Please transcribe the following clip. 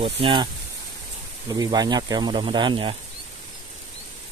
Buatnya lebih banyak ya, mudah-mudahan ya.